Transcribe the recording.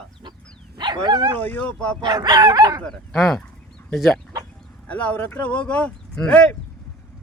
ಬಡವರು ಅಯ್ಯೋ ಪಾಪ ಅಂತ ನೀರು ಕೊಡ್ತಾರೆ. ಹಾಂ, ನಿಜ. ಅಲ್ಲ, ಅವ್ರ ಹತ್ರ ಹೋಗು. ಏಯ್.